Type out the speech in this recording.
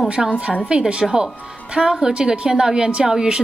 重伤残废的时候，他和这个天道院教育是。